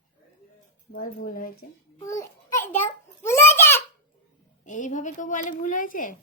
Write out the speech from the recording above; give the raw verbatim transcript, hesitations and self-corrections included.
বল ভুল হয়েছে। এইভাবে কেউ বলে ভুল হয়েছে?